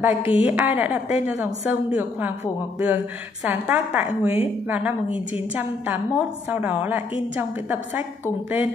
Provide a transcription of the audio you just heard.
Bài ký Ai đã đặt tên cho dòng sông được Hoàng Phủ Ngọc Tường sáng tác tại Huế vào năm 1981, sau đó là in trong cái tập sách cùng tên.